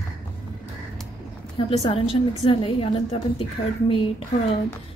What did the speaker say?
हे आपलं सारण छान मिक्स झालं आहे. यानंतर आपण तिखट, मीठ, हळद.